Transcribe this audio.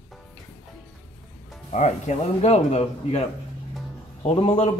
All right, you can't let them go though. You gotta hold them a little bit.